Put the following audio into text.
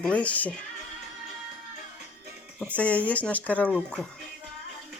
Ближче. Оце яєчна шкаралупка.